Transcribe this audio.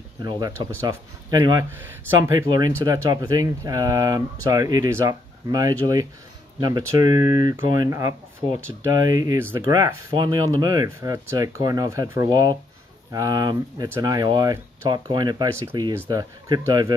And all that type of stuff. Anyway, some people are into that type of thing, so it is up majorly. Number two coin up for today is the Graph, finally on the move. That's a coin I've had for a while. It's an AI type coin. It basically is the crypto